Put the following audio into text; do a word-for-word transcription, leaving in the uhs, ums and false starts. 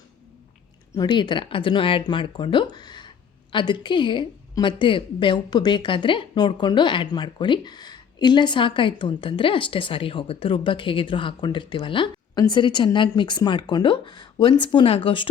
ನೋಡಿ, ಈ ಥರ ಅದನ್ನು ಆ್ಯಡ್ ಮಾಡಿಕೊಂಡು ಅದಕ್ಕೆ ಮತ್ತೆ ಬೆ ಉಪ್ಪು ಬೇಕಾದರೆ ನೋಡಿಕೊಂಡು ಆ್ಯಡ್ ಮಾಡ್ಕೊಳ್ಳಿ. ಇಲ್ಲ ಸಾಕಾಯಿತು ಅಂತಂದರೆ ಅಷ್ಟೇ ಸರಿ ಹೋಗುತ್ತೆ. ರುಬ್ಬಕ್ಕೆ ಹೇಗಿದ್ರು ಹಾಕ್ಕೊಂಡಿರ್ತೀವಲ್ಲ. ಒಂದ್ಸರಿ ಚೆನ್ನಾಗಿ ಮಿಕ್ಸ್ ಮಾಡಿಕೊಂಡು ಒಂದು ಸ್ಪೂನ್ ಆಗೋಷ್ಟು.